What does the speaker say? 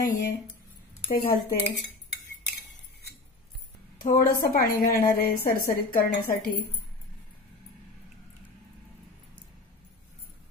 नाहीये ते घालते. थोडंसं पाणी घालणार आहे सरसरीत करण्यासाठी.